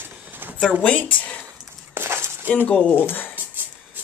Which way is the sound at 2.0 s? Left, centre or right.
Right.